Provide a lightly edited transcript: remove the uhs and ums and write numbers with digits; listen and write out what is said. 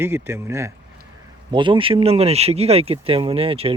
이기 때문에 모종 심는 거는 시기가 있기 때문에 제일.